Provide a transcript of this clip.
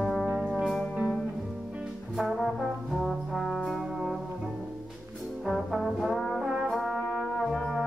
(no speech)